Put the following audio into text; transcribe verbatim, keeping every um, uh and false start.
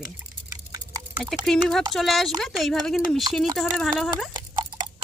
একটা ক্রিমি ভাব চলে আসবে। তো এইভাবে কিন্তু মিশিয়ে নিতে হবে ভালোভাবে।